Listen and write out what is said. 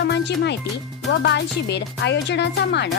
उपक्रमांची माहिती व बाल शिबिर आयोजनाचा मानस.